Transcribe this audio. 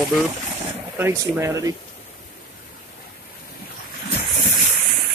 Thanks, humanity.